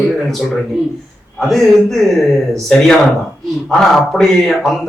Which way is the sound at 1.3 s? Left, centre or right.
Centre.